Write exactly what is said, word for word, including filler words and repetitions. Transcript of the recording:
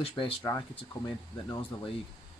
English-based striker to come in that knows the league.